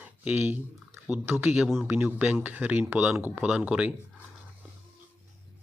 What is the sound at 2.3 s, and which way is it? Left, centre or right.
Speech, right.